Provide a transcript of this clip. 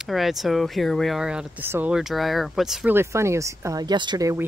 All right, so here we are out at the solar dryer. What's really funny is yesterday we